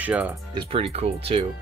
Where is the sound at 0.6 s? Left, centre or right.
Right.